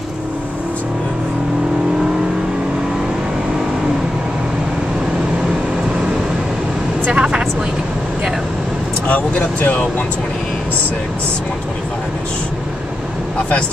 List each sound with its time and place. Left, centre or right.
7.1 s vehicle: centre
9.0 s vehicle: left